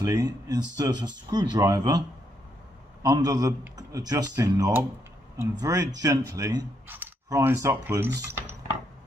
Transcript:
Insert a screwdriver under the adjusting knob and very gently prise upwards.